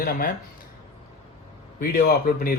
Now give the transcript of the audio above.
நம்ம வீடியோவாக அப்லோட் பண்ணியிருக்கோம்.